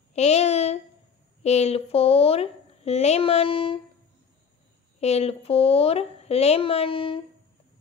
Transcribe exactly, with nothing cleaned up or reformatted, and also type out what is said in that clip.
L. L for lemon. L for lemon.